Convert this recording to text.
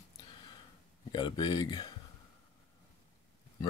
Got a big